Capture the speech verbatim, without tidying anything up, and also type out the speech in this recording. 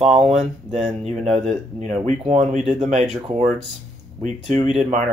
Following, then you would know that, you know, week one we did the major chords, week two we did minor.